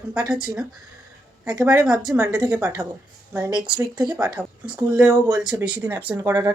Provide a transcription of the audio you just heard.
এখন পাঠাচ্ছি না, একেবারে ভাবছি মানডে থেকে পাঠাবো, মানে নেক্সট উইক থেকে পাঠাবো। স্কুলেও বলছে বেশি দিন অ্যাবসেন্ট করাটা।